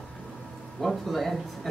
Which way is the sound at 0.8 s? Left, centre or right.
Centre.